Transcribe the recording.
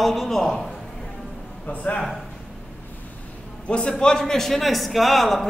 Do nó. Tá certo? Você pode mexer na escala.